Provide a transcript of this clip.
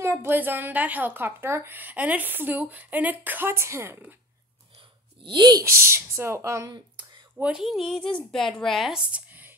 More blades on that helicopter, and it flew and it cut him. Yeesh! So, what he needs is bed rest.